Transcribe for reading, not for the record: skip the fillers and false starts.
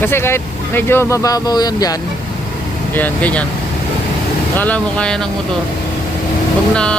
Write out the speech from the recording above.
Kasi kahit medyo mababaw yan dyan, yan, ganyan. Akala mo kaya ng motor. Pag na